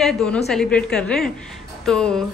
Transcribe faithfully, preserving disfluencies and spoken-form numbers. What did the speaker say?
दोनों सेलिब्रेट कर रहे हैं। तो।